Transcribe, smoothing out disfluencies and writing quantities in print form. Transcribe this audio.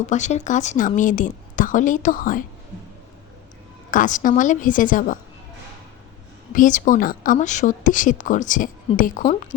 দুপাশের কাচ নামিয়ে দিন, তাহলেই তো হয়। কাচ নামালে ভিজে যাবা। ভিজবো না, আমার সত্যি শীত করছে। দেখুন।